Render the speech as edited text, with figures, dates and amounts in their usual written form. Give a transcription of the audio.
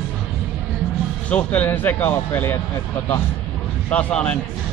Suhteellisen sekava peli, että tasainen.